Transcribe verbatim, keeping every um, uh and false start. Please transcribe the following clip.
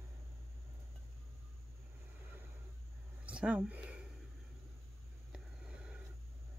So.